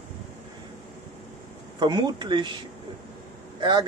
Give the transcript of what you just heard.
Vermutlich ärgert